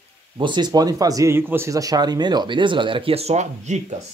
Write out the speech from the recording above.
Vocês podem fazer aí o que vocês acharem melhor, beleza, galera? Aqui é só dicas.